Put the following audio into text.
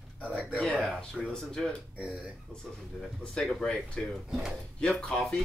I like that one. Yeah, should we listen to it? Yeah. Let's listen to it. Let's take a break too. Yeah. You have coffee?